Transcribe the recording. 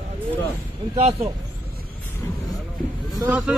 पूरा 4900। 4900।